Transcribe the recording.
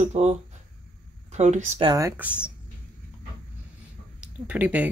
Produce bags. Pretty big.